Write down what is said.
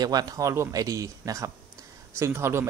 รียกว่าท่อร่วมไอดีนะครับ ซึ่งท่อร่วม